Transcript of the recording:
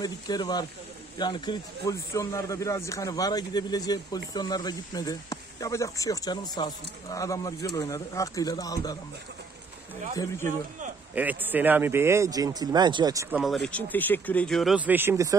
Medikleri var. Yani kritik pozisyonlarda birazcık hani VAR'a gidebileceği pozisyonlarda gitmedi. Yapacak bir şey yok, canım sağ olsun. Adamlar güzel oynadı. Hakkıyla da aldı adamlar. Tebrik ediyorum. Evet, Selami Bey'e centilmence açıklamalar için teşekkür ediyoruz ve şimdi